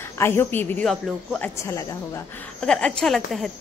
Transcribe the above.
I hope ये video आप लोगों को अच्छा लगा होगा। अगर अच्छा लगता है।